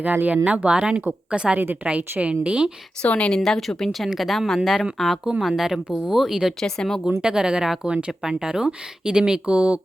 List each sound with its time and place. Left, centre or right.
0.0 s speech: right
1.8 s a woman's voice: right
2.2 s speech: right
3.0 s a woman's voice: left
3.3 s speech: centre
6.6 s speech: centre
7.0 s speech: right